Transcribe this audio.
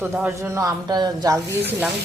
তো দেওয়ার জন্য আমটা জাল দিয়েছিলাম।